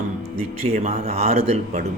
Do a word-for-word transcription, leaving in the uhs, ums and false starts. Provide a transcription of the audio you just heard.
நிச்சயமாக ஆறுதல் படும்.